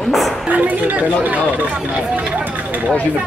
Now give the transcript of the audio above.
Wahrscheinlich.